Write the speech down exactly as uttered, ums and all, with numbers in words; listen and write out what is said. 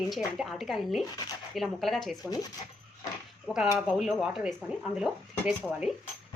ఏం చేయాలంటే అరటికాయల్ని ఇలా ముక్కలుగా చేసుకొని ఒక బౌల్లో వాటర్ వేసుకొని అందులో వేసుకోవాలి.